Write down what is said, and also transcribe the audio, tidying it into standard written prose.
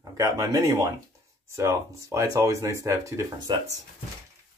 I've got my mini one. So that's why it's always nice to have two different sets.